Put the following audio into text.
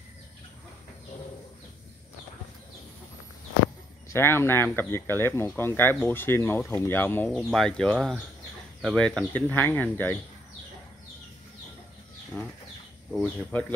Sáng hôm nay em cập nhật clip một con cái bô xin mẫu thùng dạo mẫu bay chữa PB tầm 9 tháng nha anh chị. Đó, đuôi thì phết.